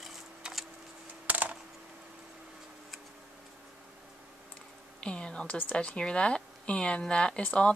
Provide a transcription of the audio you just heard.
And I'll just adhere that, and that is all